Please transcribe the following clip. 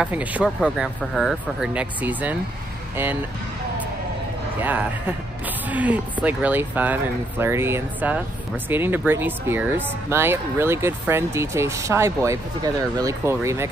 Having a short program for her next season, and yeah, it's like really fun and flirty and stuff. We're skating to Britney Spears. My really good friend DJ Shyboy put together a really cool remix.